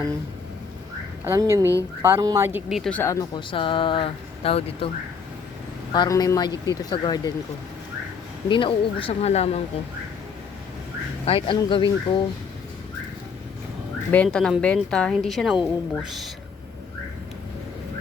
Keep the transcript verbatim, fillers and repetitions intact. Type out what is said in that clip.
Alam nyo, mi, parang magic dito sa ano ko, sa tawag dito. Parang may magic dito sa garden ko. Hindi nauubos ang halaman ko. Kahit anong gawin ko, benta ng benta, hindi siya nauubos.